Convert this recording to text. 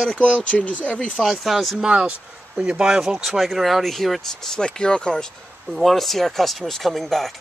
Oil changes every 5,000 miles when you buy a Volkswagen or Audi here at Select Eurokars. We want to see our customers coming back.